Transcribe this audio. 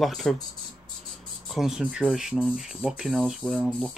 Lack of concentration. I'm just looking elsewhere, I'm looking.